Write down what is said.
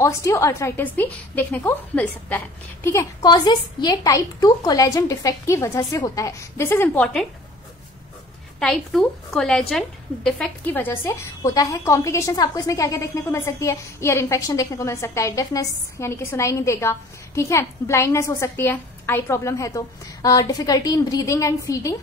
Osteoarthritis भी देखने को मिल सकता है। ठीक है, कॉजेस ये type 2 collagen defect की वजह से होता है। This is important, type 2 collagen defect की वजह से होता है। कॉम्प्लिकेशंस आपको इसमें क्या क्या देखने को मिल सकती है? ईयर इन्फेक्शन देखने को मिल सकता है, डेफनेस यानी कि सुनाई नहीं देगा, ठीक है, ब्लाइंडनेस हो सकती है, आई प्रॉब्लम है तो, difficulty in breathing and feeding।